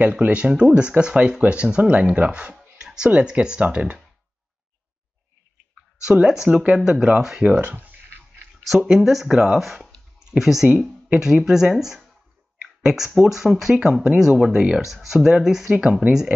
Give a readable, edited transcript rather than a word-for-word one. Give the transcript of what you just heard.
Calculation to discuss 5 questions on Linegraph. So let's get started. So let's look at the graph here. So in this graph, if you see, it represents exports from 3 companies over the years. So there are these 3 companies,